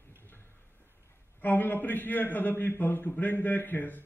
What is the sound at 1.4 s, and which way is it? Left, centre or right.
A man's voice, left.